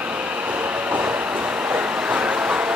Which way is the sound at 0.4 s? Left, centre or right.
Right.